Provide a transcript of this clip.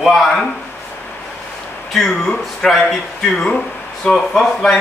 1, 2, strike it 2. So first line.